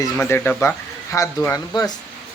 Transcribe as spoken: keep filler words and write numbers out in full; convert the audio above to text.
फ्रीजमध्ये डबा, हात धुवा आणि बस.